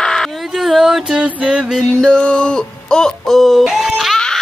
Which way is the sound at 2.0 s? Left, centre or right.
Centre.